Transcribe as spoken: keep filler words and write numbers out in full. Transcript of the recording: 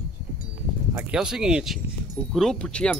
Aqui é o seguinte, o grupo tinha